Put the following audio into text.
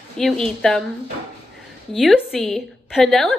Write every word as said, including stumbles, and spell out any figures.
You eat them. You see Penelope.